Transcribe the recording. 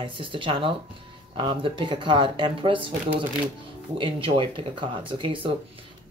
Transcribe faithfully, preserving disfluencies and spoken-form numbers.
Sister channel, um, the Pick a Card Empress, for those of you who enjoy pick a cards. Okay, so.